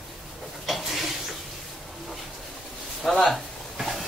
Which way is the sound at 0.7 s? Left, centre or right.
Centre.